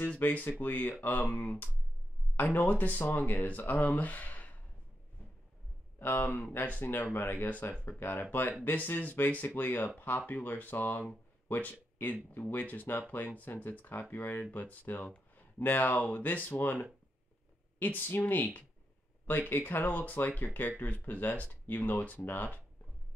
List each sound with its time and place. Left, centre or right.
0.2 s speech: left
2.5 s speech: left
5.9 s speech: left
7.2 s speech: left
8.0 s speech: left
17.7 s speech: left